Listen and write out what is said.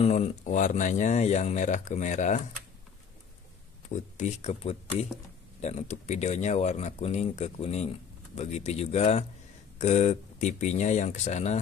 Warnanya yang merah ke merah, putih ke putih, dan untuk videonya warna kuning ke kuning. Begitu juga ke TV-nya yang ke sana.